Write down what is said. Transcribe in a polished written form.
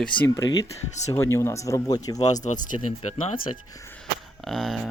Всім привіт! Сьогодні у нас в роботі ВАЗ-2115.